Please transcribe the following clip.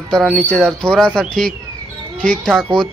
तरह नीचे जा थोड़ा सा ठीक ठाक हो।